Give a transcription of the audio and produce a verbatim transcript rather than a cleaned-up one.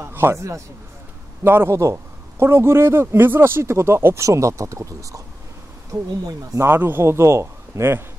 はい。珍しいです。なるほど。このグレード珍しいってことはオプションだったってことですか？と思います。なるほどね。